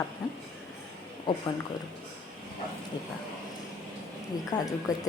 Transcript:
आपण ओपन करू. हे पहा, ही काजू कतली.